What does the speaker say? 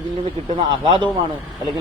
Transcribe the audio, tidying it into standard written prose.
നിന്ന് കിട്ടുന്ന ആഹ്ലാദവുമാണ് അല്ലെങ്കിൽ.